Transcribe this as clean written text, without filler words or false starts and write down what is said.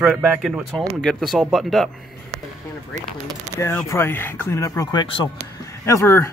Thread it back into its home and get this all buttoned up. Yeah, I'll probably clean it up real quick. So as we're